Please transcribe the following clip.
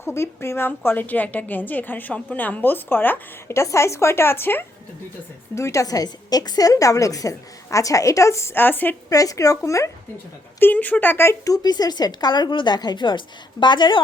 খুবই প্রিমিয়াম কোয়ালিটির একটা গেঞ্জি, এখানে সম্পূর্ণ অ্যাম্বোজ করা। এটা সাইজ কয়টা আছে? এটা দুইটা সাইজ। দুইটা size, XL, double XL. আচ্ছা, এটা সেট প্রাইস কীরকমের? 300 টাকা। 300 টাকায় টু পিসের সেট। কালারগুলো দেখাই ভিউয়ার্স, বাজারে।